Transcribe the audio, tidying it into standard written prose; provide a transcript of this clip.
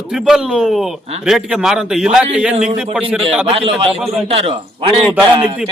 Triple ರೇಟ್ಗೆ ಮಾರಂತ ಇಲಾಖೆ ಏನ್ ನಿಗದಿಪಡಿಸಿರುತ್ತೋ ಅದಕ್ಕಿಂತ ಡಬಲ್ ದರ ನಿಗದಿ.